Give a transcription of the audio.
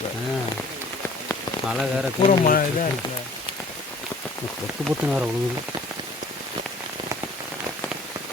மழை வேற. பூரா இதாக இருக்குல்ல. பொத்து பொத்துன்னு வேற விழுகுது.